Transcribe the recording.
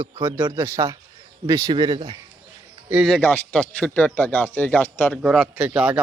দুঃখ দুর্দশা বেশি বেড়ে যায়। এই যে গাছটা, ছোট একটা গাছ, এই গাছটার গোড়ার থেকে আগা।